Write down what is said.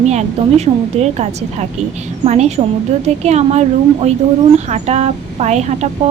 আমি একদমই সমুদ্রের কাছে থাকি, মানে সমুদ্র থেকে আমার রুম ওই ধরুন পায়ে হাঁটা পথ।